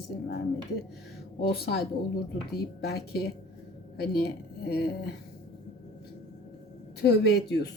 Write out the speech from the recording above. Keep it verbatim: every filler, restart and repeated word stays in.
İzin vermedi. Olsaydı olurdu deyip belki hani e, tövbe ediyorsun.